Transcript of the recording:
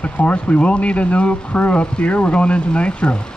The course, we will need a new crew up here. We're going into nitro.